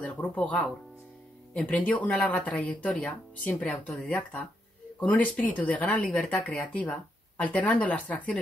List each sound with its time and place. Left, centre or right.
0.0 s speech: centre